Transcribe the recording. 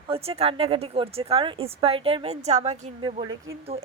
হচ্ছে কান্নাকাটি করছে, কারণ স্পাইডারম্যান জামা কিনবে বলে। কিন্তু।